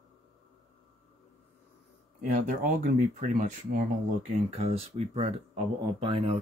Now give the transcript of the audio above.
Yeah, they're all going to be pretty much normal looking because we bred albino.